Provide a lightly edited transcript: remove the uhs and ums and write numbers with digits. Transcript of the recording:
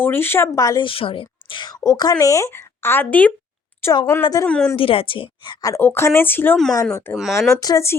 উড়িষ্যা বালেশ্বরে। ওখানে আদি জগন্নাথের মন্দির আছে। আর ওখানে ছিল মানতটা ছিল।